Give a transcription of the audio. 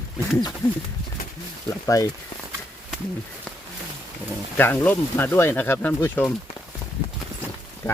เราไป โอ้กางร่มมาด้วยนะครับท่านผู้ชม